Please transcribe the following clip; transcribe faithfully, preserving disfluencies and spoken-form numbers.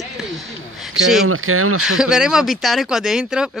Sì. Che è una, che è una sorpresa. Verremo a abitare qua dentro.